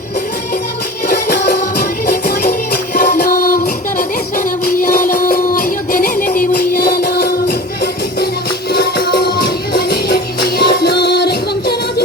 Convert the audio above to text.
ఉత్తర దేశాన ఉయ్యాలో, అయోధ్య నేలటి ఉయ్యాలో. రఘువంశరాజు.